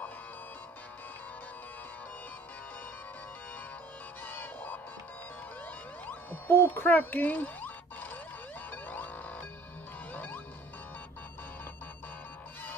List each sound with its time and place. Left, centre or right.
4.2 s music: left
6.0 s a sound: left
8.8 s music: left